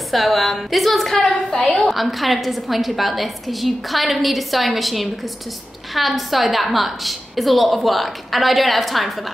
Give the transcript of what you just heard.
So this one's kind of a fail. I'm kind of disappointed about this because you kind of need a sewing machine because to hand sew that much is a lot of work and I don't have time for that.